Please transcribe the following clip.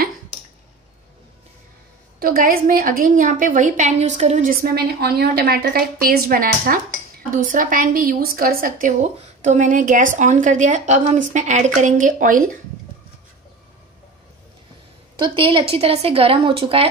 तो गाइज मैं अगेन यहाँ पे वही पैन यूज़ कर रही हूँ जिसमें मैंने ऑनियन और टमाटर का एक पेस्ट बनाया था। दूसरा पैन भी यूज़ कर सकते हो। तो मैंने गैस ऑन कर दिया है। अब हम इसमें ऐड करेंगे ऑयल। तो तेल अच्छी तरह से गर्म हो चुका है।